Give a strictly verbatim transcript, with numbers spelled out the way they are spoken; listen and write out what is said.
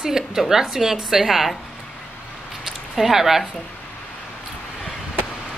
Roxy wants to say hi. Say hi, Roxy.